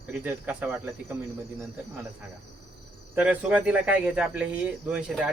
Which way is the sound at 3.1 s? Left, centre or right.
Centre.